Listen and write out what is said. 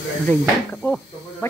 Вже й Дімка. О,